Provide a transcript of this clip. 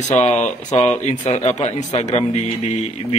Soal Instagram di